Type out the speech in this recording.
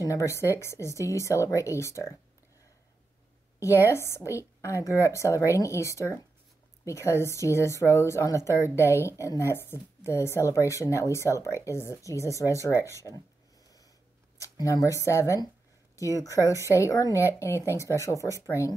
Number 6 is, do you celebrate Easter? Yes, I grew up celebrating Easter because Jesus rose on the third day, and that's the celebration that we celebrate, is Jesus' resurrection. Number 7, do you crochet or knit anything special for spring?